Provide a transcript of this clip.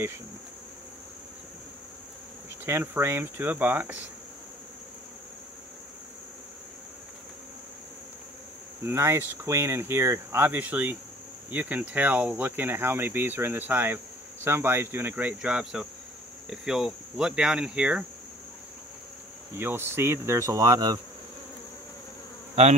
There's 10 frames to a box. Nice queen in here. Obviously, you can tell looking at how many bees are in this hive, somebody's doing a great job. So if you'll look down in here, you'll see that there's a lot of